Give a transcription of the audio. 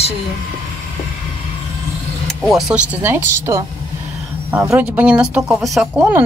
О, слушайте, знаете что? Вроде бы не настолько высоко, но